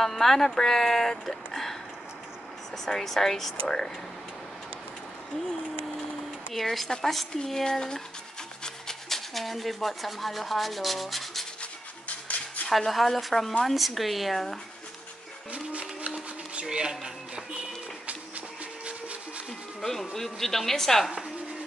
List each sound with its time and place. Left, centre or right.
0.0 s speech: centre
2.8 s speech: centre
6.5 s speech: centre
8.6 s rub: centre
9.3 s rub: centre
12.1 s a sound: left
12.7 s speech: centre
13.7 s rub: centre
15.5 s a sound: right
16.6 s speech: right
19.8 s speech: centre